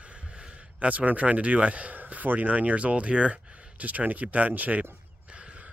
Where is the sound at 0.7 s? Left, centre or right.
Right.